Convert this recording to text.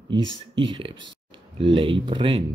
ის იღებს. ლეიპ რენ.